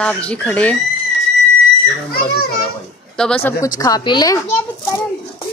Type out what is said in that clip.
आप जी खड़े, तो बस अब कुछ खा पी ले।